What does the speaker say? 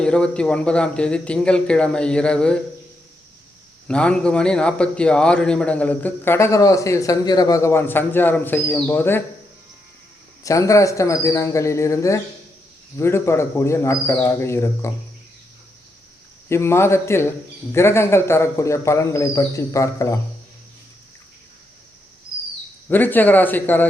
29ஆம் தேதி திங்கட்கிழமை இரவு 4:46 கடகராசியில் சந்திர பகவான் சஞ்சாரம் செய்யும் போது சந்திராஷ்டம தினங்களிலிருந்து விடுபடக்கூடிய நாட்களாக இருக்கும். இம்மாதத்தில் கிரகங்கள் தரக்கூடிய பலன்களை பற்றி பார்க்கலாம். விருச்சிக ராசிக்காரர்கள்.